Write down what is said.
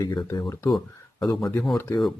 ಇರುತ್ತೆ ಹೊರತು ಅದು ಮಧ್ಯಮವರ್ತಿ.